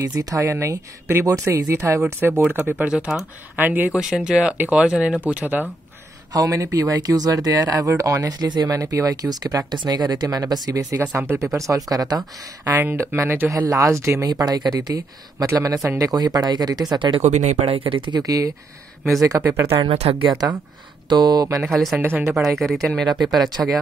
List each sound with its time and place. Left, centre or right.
0.0 s speech: right
3.9 s speech: centre
6.3 s speech: right
9.7 s speech: right
11.1 s speech: right
12.7 s speech: right
13.5 s speech: right
14.3 s speech: right
17.7 s speech: right
18.2 s speech: right
19.8 s speech: right
21.6 s speech: centre